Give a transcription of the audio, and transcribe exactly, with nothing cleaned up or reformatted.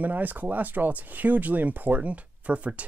Cholesterol, it's hugely important for fertility.